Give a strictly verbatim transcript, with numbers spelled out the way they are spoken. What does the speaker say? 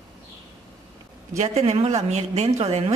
Ya tenemos la miel dentro de nuestro